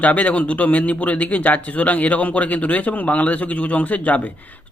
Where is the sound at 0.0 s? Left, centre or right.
Left.